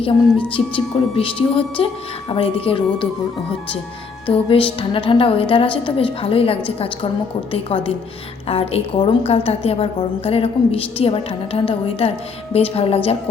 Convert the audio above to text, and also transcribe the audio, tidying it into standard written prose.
কেমন ছিপছিপ করে বৃষ্টিও হচ্ছে, আবার এদিকে রোদও হচ্ছে। তো বেশ ঠান্ডা ঠান্ডা ওয়েদার আছে, তো বেশ ভালোই লাগছে কাজকর্ম করতেই কদিন। আর এই গরমকাল, তাতে আবার গরমকালে এরকম বৃষ্টি, আবার ঠান্ডা ঠান্ডা ওয়েদার, বেশ ভালো লাগছে। আর।